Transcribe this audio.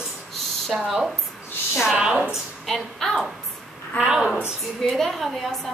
Shout. Shout. And out. Out. You hear that? How they all sound?